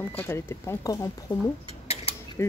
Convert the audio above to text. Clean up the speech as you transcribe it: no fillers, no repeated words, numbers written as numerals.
quand elle n'était pas encore en promo.